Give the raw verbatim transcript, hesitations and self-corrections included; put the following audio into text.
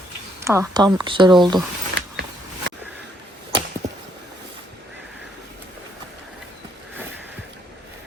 Ha, tam güzel oldu.